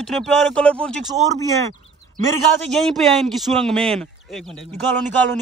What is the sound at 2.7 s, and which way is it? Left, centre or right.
Speech, centre.